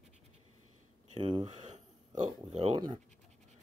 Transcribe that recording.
2. Oh, we got a winner.